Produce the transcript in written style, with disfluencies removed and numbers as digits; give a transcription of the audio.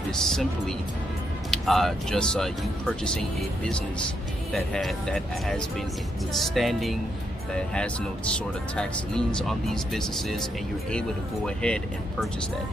Is simply just you purchasing a business that has been in good standing, that has no sort of tax liens on these businesses, and you're able to go ahead and purchase that.